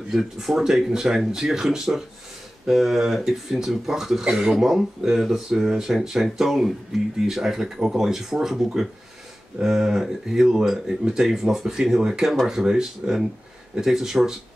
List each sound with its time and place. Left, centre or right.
0.1 s speech: centre